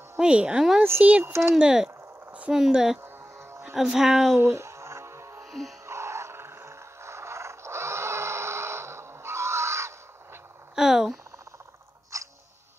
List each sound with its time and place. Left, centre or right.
0.2 s speech: centre
1.2 s speech: right
1.5 s speech: centre
4.4 s music: right
5.4 s music: centre
5.9 s a sound: right
10.8 s a sound: centre
12.1 s music: right